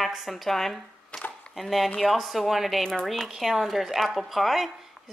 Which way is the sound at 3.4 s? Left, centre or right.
Centre.